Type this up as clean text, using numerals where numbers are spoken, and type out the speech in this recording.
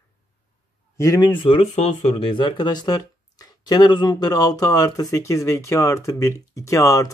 20. soru, son sorudayız arkadaşlar. Kenar uzunlukları 6 artı 8 ve 2 artı 1, 2 artı